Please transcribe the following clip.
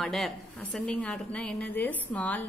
Order. Ascending ஆர்டர்னா என்னது? Small.